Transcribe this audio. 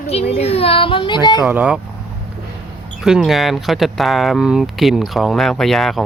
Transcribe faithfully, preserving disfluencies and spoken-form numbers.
กินเหงื่อมันไม่ ไม่ ได้ ก่อหรอก ผึ้งงานเขาจะตามกลิ่นของนางพญาของ